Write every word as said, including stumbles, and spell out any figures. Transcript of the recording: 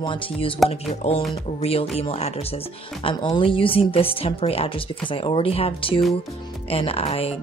Want to use one of your own real email addresses. I'm only using this temporary address because I already have two and I